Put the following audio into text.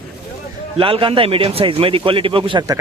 लाल कांदा आहे, मीडियम साईज मध्ये. क्वालिटी बघू शकता.